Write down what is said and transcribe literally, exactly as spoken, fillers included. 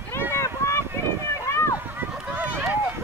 Get in there, Black! Get in there and help!